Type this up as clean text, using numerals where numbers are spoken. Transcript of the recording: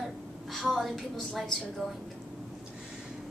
How other people's lives are going.